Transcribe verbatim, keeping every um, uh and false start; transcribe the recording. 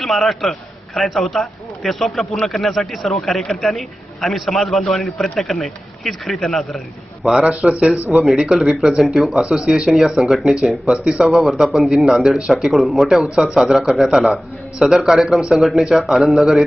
महाराष्ट्र करायचा होता. ते स्वप्न पूर्ण करण्यासाठी सर्व कार्यकर्त्यांनी, आम्ही समाज बांधवांनी प्रयत्न करणे हीच खरी त्यांना आदरांजली. महाराष्ट्र सेल्स व medical representative association या संघटनेचे पस्तीसावा वर्धापन दिन नांदेड शाखेकडून मोठ्या उत्साहात साजरा करण्यात आला. सदर कार्यक्रम संघटनेच्या आनंदनगर.